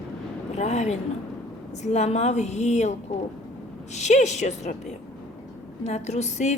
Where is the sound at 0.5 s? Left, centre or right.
Left.